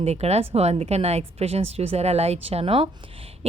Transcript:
ఇక్కడ. సో అందుకని నా ఎక్స్ప్రెషన్స్ చూసారా ఎలా ఇచ్చానో.